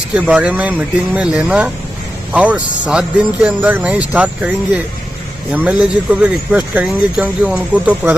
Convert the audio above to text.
इसके बारे में मीटिंग में लेना और 7 दिन के अंदर नहीं स्टार्ट करेंगे, एमएलए जी को भी रिक्वेस्ट करेंगे, क्योंकि उनको तो।